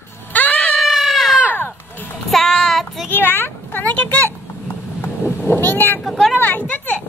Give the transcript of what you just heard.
さあ次はこの曲。みんな心は一つ。